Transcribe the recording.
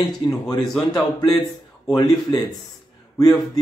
In horizontal plates or leaflets. We have the